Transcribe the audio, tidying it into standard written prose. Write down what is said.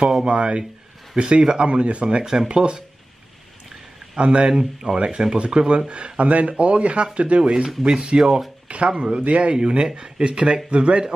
For my receiver, I'm running this on an XMPlus, and then, or an XM Plus equivalent, and then all you have to do is, with your camera, the air unit, is connect the red